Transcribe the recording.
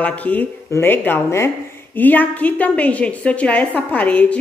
Aqui, legal, né? E aqui também, gente, se eu tirar essa parede,